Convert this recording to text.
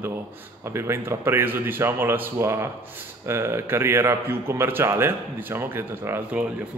Aveva intrapreso, diciamo, la sua carriera più commerciale, diciamo che tra l'altro gli ha